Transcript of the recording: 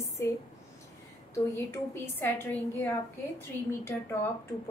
से। तो ये 2 पीस सेट रहेंगे आपके, 3 मीटर टॉप, 2.